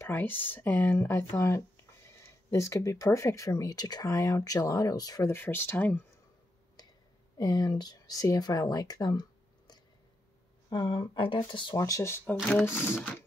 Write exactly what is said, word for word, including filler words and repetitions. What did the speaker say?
Price, and I thought this could be perfect for me to try out gelatos for the first time and see if I like them. Um, I got the swatches of this.